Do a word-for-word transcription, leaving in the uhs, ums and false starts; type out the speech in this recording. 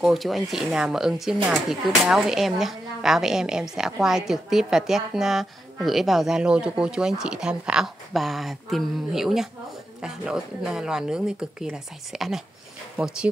Cô chú anh chị nào mà ưng chiếc nào thì cứ báo với em nhé. Báo với em, em sẽ quay trực tiếp và test gửi vào Zalo cho cô chú anh chị tham khảo và tìm hiểu nhé. Đây, lỗ lò nướng thì cực kỳ là sạch sẽ này. Một chiếc.